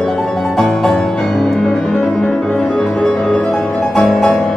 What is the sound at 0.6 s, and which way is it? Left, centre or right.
Music, centre.